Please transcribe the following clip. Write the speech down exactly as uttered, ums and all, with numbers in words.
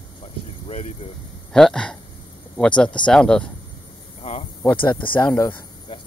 Like she's ready to. Huh. What's that the sound of? Huh? What's that the sound of? That's